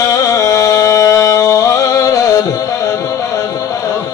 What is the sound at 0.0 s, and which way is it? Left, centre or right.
Music, left.